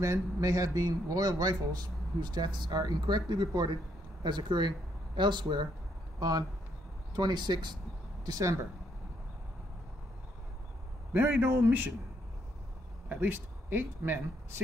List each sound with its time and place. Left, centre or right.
0.0 s a man's voice: right
6.1 s a man's voice: right
8.3 s speech: right
11.1 s speech: right
13.1 s speech: right